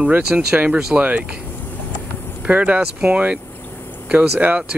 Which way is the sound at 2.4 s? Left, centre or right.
Right.